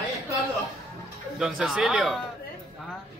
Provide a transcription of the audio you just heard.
Don Cecilio.